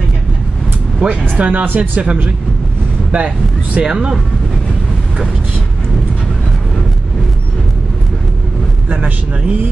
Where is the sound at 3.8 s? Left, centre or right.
Right.